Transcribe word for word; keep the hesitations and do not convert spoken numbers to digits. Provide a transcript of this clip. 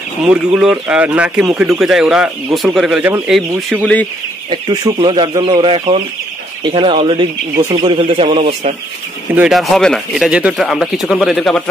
মুরগিগুলোর নাকে মুখে ঢুকে যায়, ওরা গোসল করে ফেলে। যেমন এই ভুসিগুলি একটু শুকনো, যার জন্য ওরা এখন এখানে অলরেডি গোসল করে ফেলতেছে এমন অবস্থা। কিন্তু এটা আর হবে না, এটা যেহেতু আমরা কিছুক্ষণ পর এদেরকে আবার।